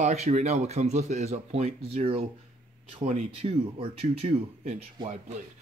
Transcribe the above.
Actually, right now what comes with it is a 0.022 or 22 inch wide blade.